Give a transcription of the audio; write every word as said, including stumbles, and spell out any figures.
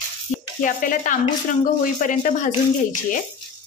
ही आपल्याला तांबूस रंग होईपर्यंत भाजून घ्यायची आहे.